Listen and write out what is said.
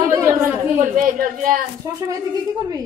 শ্বশুর বাড়িতে গিয়ে কি করবি?